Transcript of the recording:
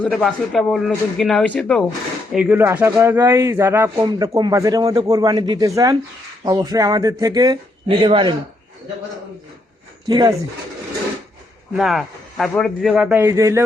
ছোটো বাছুর কেবল নতুন কেনা হয়েছে, তো এইগুলো আশা করা যায় যারা কম কম বাজেটের মধ্যে কোরবানি দিতে চান অবশ্যই আমাদের থেকে নিতে পারেন, ঠিক আছে না। তারপরে দ্বিতীয় কথা এই যে।